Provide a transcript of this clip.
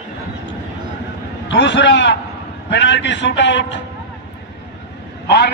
दूसरा penalty shoot out.